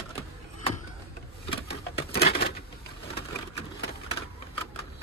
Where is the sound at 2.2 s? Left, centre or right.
Left.